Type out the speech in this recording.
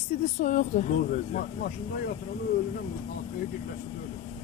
İstidir, soyuqdur. Maşında yatıranda ölürəm, palatkaya giriləsi deyil.